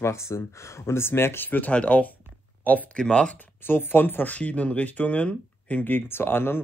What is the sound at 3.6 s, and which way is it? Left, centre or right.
Speech, left.